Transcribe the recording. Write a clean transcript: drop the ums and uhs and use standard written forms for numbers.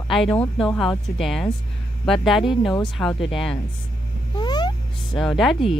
I don't know how to dance, but Daddy knows how to dance. So, Daddy.